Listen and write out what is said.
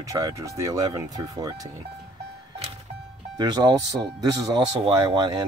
Chargers, the 11 through 14. There's also, this is also why I want